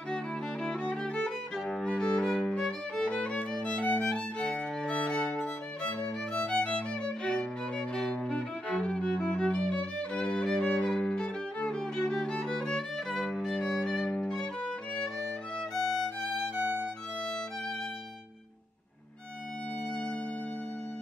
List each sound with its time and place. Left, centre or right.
0.1 s music: centre
2.2 s violin: centre
3.5 s music: centre
15.7 s music: centre
16.5 s violin: right